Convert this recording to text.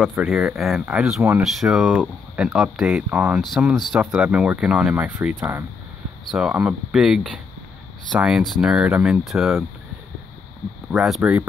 Rutherford here, and I just want to show an update on some of the stuff that I've been working on in my free time. So I'm a big science nerd. I'm into Raspberry